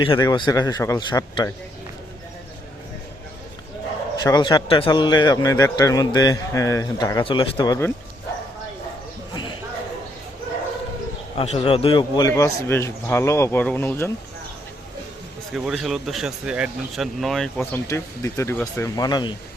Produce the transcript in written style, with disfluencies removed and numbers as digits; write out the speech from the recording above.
ইলিশা থেকে বাস ছেড়ে আসে সকাল 7টায়। সকাল 7টায় ছাড়লে আপনি 1:30টার মধ্যে ঢাকা চলে আসতে পারবেন। আসা যাওয়া দুই পূবালী বাস বেশ ভালো অপর ওজন। আজকে বরিশাল উদ্দেশ্যে আছে অ্যাডভেঞ্চার 9 প্রথম ট্রিপ, দ্বিতীয় ট্রিপ আছে মানামি।